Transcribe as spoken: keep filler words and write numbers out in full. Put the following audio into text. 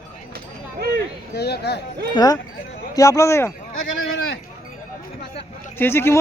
हा, ते आपलाच आहे का? त्याची किंमत?